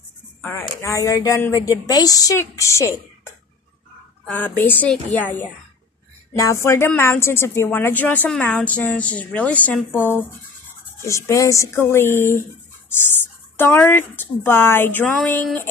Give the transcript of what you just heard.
Alright, now you're done with the basic shape. Basic, yeah. Now for the mountains, if you want to draw some mountains, it's really simple. Just basically start by drawing.